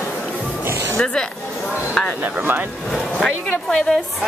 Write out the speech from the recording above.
Does it? Never mind. Are you going to play this?